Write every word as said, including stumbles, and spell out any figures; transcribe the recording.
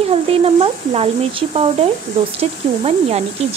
हल्दी, नमक, लाल मिर्ची powder, roasted cumin यानी कि।